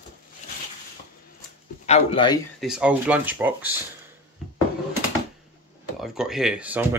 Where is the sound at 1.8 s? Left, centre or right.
Left.